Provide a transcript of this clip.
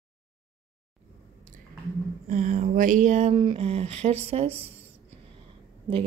و ای هم خرس است. دیگه.